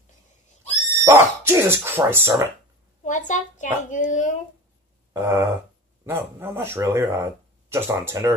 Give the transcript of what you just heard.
Ah, Jesus Christ, servant! What's up, Jagoo? No, not much really. Just on Tinder.